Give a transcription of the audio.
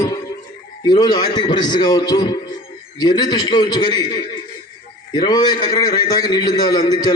ఈరోజు ఆర్థిక పరిస్థితి కావచ్చు, ఇవన్నీ దృష్టిలో ఉంచుకొని 20,000 ఎకరాల రైతాంగ నీళ్లు అందించాలి.